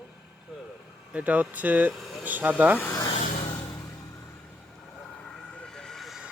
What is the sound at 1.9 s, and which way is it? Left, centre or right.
Vehicle, centre.